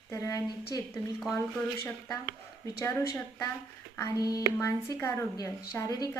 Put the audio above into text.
तर निश्चित तुम्ही कॉल करू शकता, विचारू शकता आणि मानसिक आरोग्य, शारीरिक.